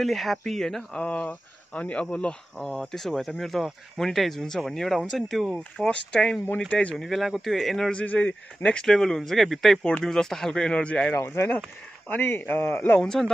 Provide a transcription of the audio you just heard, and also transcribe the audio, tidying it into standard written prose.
Really happy होइन। अनि अब ल त्यसो भए त मेरो त मोनिटाइज हुन्छ भन्ने एउटा हुन्छ नि, त्यो first time monetise हुने बेलाको त्यो एनर्जी चाहिँ नेक्स्ट लेभल हुन्छ क्या, भित्तै फोडिदिउँ जस्तो खालको एनर्जी आएर हुन्छ होइन। अनि ल हुन्छ नि त।